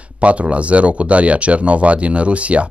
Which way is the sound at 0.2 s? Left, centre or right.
Right.